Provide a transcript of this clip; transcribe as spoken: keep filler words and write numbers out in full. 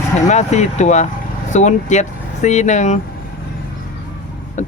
ให้มาสี่ตัวศูนย์เจ็ดสี่หนึ่ง